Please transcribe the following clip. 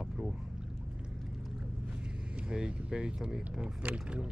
Apró wake bait, ami éppen fönt van.